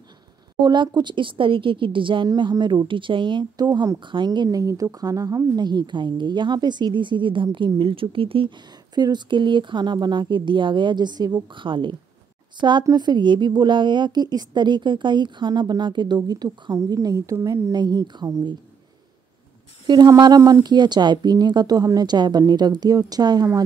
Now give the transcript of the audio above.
बोला कुछ इस तरीके की डिज़ाइन में हमें रोटी चाहिए तो हम खाएंगे, नहीं तो खाना हम नहीं खाएंगे। यहाँ पे सीधी सीधी धमकी मिल चुकी थी। फिर उसके लिए खाना बना के दिया गया जिससे वो खा ले। साथ में फिर ये भी बोला गया कि इस तरीके का ही खाना बना के दोगी तो खाऊंगी, नहीं तो मैं नहीं खाऊंगी। फिर हमारा मन किया चाय पीने का, तो हमने चाय बनने रख दी और चाय हमारी।